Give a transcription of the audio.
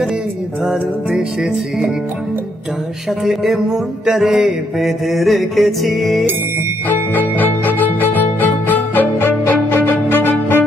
ভালোবেসেছি, তার সাথে এমনটারে বেঁধে রেখেছি।